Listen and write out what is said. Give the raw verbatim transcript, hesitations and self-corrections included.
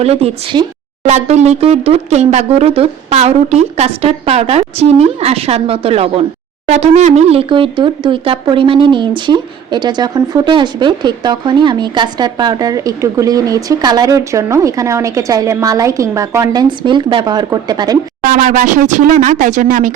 বলে দিচ্ছি। লাগবে লিকুইড দুধ কিংবা গুঁড়ো দুধ, পাউরুটি, কাস্টার্ড পাউডার, চিনি আর স্বাদ মতো লবণ। প্রথমে আমি লিকুইড দুধ দুই কাপ পরিমাণে নিয়েছি। এটা যখন ফুটে আসবে ঠিক তখনই আমি কাস্টার্ড পাউডার একটু গুলিয়ে নিয়েছি কালারের জন্য। এখানে অনেকে চাইলে মালাই কিংবা কনডেন্স মিল্ক ব্যবহার করতে পারেন। আমার বাসায় ছিল না, তাই জন্য আমি।